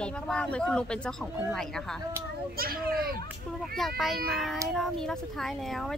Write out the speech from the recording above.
ดีมากๆเลยคุณลุงเป็นเจ้าของคนใหม่นะคะ คุณลุงบอกอยากไปไหมรอบนี้รอบสุดท้ายแล้วไม่